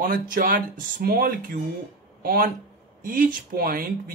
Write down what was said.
On a charge small q on each point.